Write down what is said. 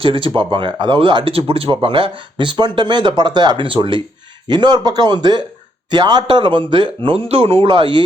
அடிச்சு பார்ப்பாங்க, அதாவது அடிச்சு பிடிச்சி பார்ப்பாங்க, மிஸ் பண்ணிட்டோமே இந்த படத்தை அப்படின்னு சொல்லி. இன்னொரு பக்கம் வந்து தியேட்டரில் வந்து நொந்து நூலாகி.